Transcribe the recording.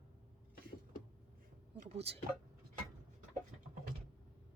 이거 뭐지?